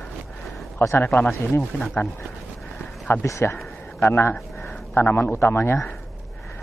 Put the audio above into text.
Kawasan reklamasi ini mungkin akan habis ya, karena tanaman utamanya.